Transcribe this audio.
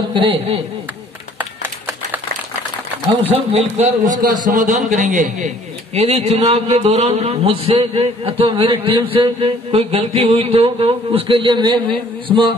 करे, हम सब मिलकर उसका समाधान करेंगे। यदि चुनाव के दौरान मुझसे अथवा मेरी टीम से कोई गलती हुई तो उसके लिए मैं क्षमा।